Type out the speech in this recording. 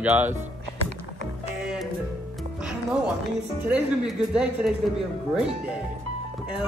Guys. And I don't know, I think today's gonna be a good day. Today's gonna be a great day. And